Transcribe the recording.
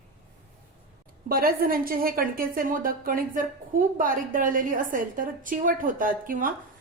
बऱ्याच जणांचे हे कणकेचे मोदक कणिक जर खूप बारीक दळलेली असेल तर चिवट होतात किंवा